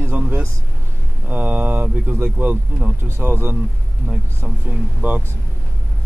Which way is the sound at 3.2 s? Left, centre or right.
Right.